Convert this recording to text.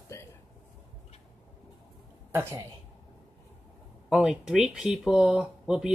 Okay. Only 3 people will be